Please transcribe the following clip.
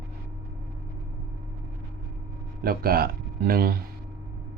แล้วก็ 1